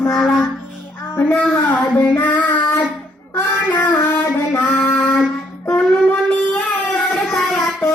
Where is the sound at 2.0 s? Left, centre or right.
Left.